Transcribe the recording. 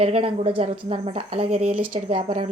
పెరగడం కూడా జరుగుతుందన్నమాట. అలాగే రియల్ ఎస్టేట్ వ్యాపారంలో.